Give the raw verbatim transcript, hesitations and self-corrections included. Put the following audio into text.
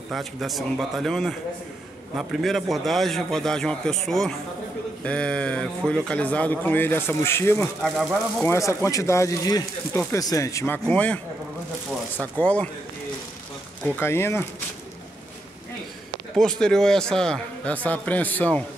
Tática da segunda Batalhão, né? Na primeira abordagem, abordagem de uma pessoa, é, foi localizado com ele essa mochila, com essa quantidade de entorpecente, maconha, sacola, cocaína. Posterior a essa, essa apreensão,